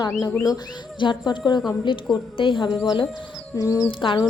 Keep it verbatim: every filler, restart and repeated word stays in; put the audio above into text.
রান্নাগুলো ঝটপট করে কমপ্লিট করতেই হবে বলো, কারণ।